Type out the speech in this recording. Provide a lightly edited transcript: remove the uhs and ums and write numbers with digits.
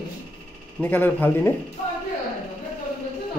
निकालेर फालिदिने।